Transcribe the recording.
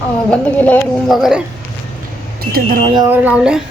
बंद केलं आहे रूम वगैरे. तिथे दरवाजा वगैरे लावले.